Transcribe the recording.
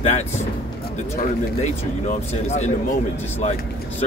That's the tournament nature, you know what I'm saying? It's in the moment, just like.